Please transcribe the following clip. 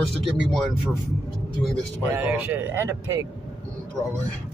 To give me one for doing this to my car. Yeah, no shit. And a pig. Probably.